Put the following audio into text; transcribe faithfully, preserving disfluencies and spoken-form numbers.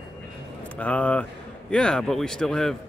Uh, yeah, but we still have